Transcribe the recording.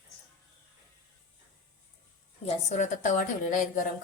गॅसवर आता तवा ठेवलेला आहे गरम.